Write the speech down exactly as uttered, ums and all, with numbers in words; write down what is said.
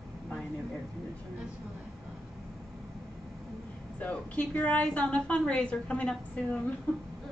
Buy a new air conditioner. That's what I thought. So keep your eyes on a fundraiser coming up soon.